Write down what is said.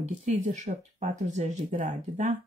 De 38-40 de grade, da?